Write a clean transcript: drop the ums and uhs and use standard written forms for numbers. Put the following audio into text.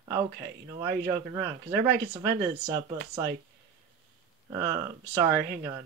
Okay, you know, why are you joking around? Because everybody gets offended and stuff, but it's like, sorry, hang on.